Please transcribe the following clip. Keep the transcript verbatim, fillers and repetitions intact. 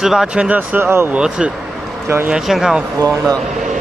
十八圈车四二五二次，将沿线开往福隆的。